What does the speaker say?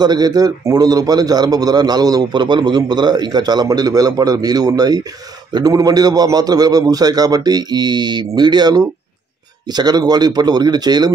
తారీఖు అయితే 300 రూపాయల నుంచి ఆరంభ ధర, 430 రూపాయలు ముగింపు ధర. ఇంకా చాలా మండీలు వేలంపాటలు మిగిలి ఉన్నాయి. 2-3 మండీలు మాత్రం వేలంపాట ముగిశాయి కాబట్టి ఈ మీడియాలు ఈ సెకండ్ క్వాలిటీ ఇప్పట్లో వర్గీకరణ చేయలేము.